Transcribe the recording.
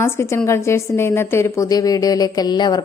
mass kitchen കൾച്ചേഴ്സിന്റെ ഇന്നത്തെ ഒരു പുതിയ വീഡിയോയിലേക്ക് എല്ലാവർക്കും